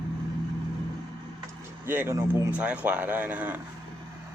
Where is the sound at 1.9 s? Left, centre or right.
Centre.